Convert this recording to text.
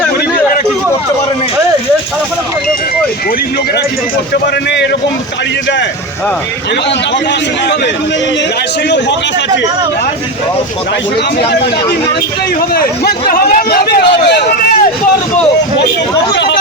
গরিব লোকেরা কিছু করতে পারে না, গরিব লোকেরা কিছু করতে পারে না, এরকম তাড়িয়ে দেয়, এরকম ফকাস লাইসেন্সও ফকাস আছে। মানতেই হবে, মানতে হবে, করবো। বন্ধ করতে হবে।